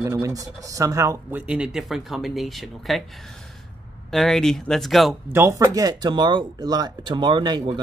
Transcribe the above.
Going to win somehow in a different combination, okay? Alrighty, let's go. Don't forget, tomorrow night we're going